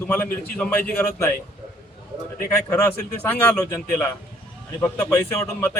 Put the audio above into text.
तुम्हाला मिरची जमवायची गरज नाही. ते काय खरं असेल ते सांगा लो जनतेला आणि फक्त पैसे वाटून मतं.